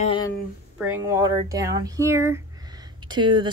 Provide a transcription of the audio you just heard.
And bring water down here to the